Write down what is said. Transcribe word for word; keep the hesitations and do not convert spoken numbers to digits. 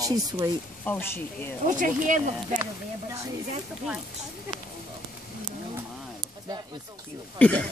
She's sweet. Oh, she is. Wish her hair looked better there, but she's at the beach. Oh my, that is cute.